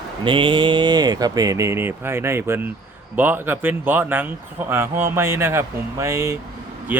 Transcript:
นี่ครับนี่นี่นี่ภายในเพิ่นเบาะก็เป็นเบาะหนังห่อไหมนะครับผมไม่เกีย